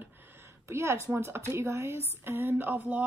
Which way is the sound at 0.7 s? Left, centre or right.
Right.